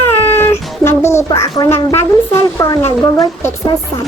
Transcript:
Nagbili po ako ng bagong cellphone na Google Pixel 7.